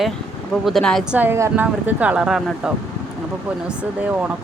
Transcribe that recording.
അപ്പോൾ ബുധനാഴ്ച ആയ കാരണം അവർക്ക് കളറാണ് കേട്ടോ. അപ്പോൾ പൊന്നൂസ് ഇതേ.